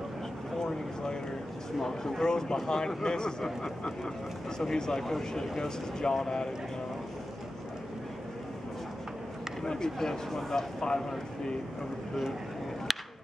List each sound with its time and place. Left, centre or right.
0.6 s a sound: left
1.8 s speech: centre
9.7 s speech: left